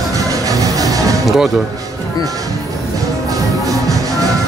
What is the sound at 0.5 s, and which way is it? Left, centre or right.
Music, right.